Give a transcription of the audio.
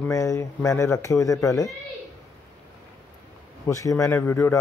में मैंने रखे हुए थे पहले, उसकी मैंने वीडियो।